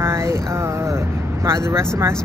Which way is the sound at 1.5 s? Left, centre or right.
Right.